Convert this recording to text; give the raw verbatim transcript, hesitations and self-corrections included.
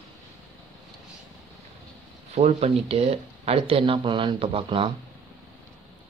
Fold பண்ணிவிட்டு அடுத்து என்ன பண்ணலான்னு இப்போ பார்க்கலாம்.